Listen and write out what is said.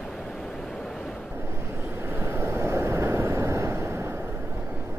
(no speech)